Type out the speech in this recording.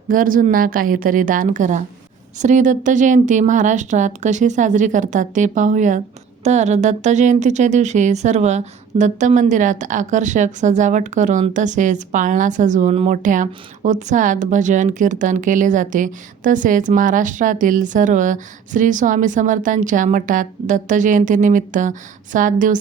गरजूंना काहीतरी दान करा. श्री दत्त जयंती महाराष्ट्रात कशी साजरी करतात ते पाहूयात. तर दत्त जयंतीच्या दिवशी सर्व दत्त मंदिरात आकर्षक सजावट करून तसेच पाळणा सजवून मोठ्या उत्साहात भजन कीर्तन केले जाते. तसेच महाराष्ट्रातील सर्व श्री स्वामी समर्थांच्या मठात दत्त जयंतीनिमित्त 7 दिवस.